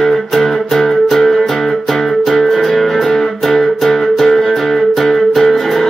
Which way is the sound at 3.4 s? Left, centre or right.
Centre.